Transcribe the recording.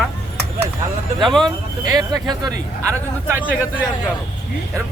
যেমন এই একটা খেচুড়ি, আরো কিন্তু চারটে খেচুড়ি আসবে আরো। এরকম।